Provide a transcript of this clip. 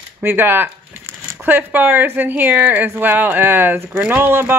We've got Clif Bars in here as well as granola